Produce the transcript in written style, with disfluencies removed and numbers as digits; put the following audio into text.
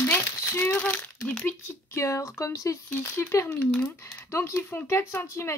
Mais sur des petits cœurs comme ceci, super mignons. Donc ils font 4 cm.